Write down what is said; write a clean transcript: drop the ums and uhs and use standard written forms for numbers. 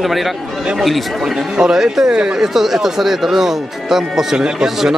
Una manera ilícita. Ahora, estas áreas de terreno están posesionadas.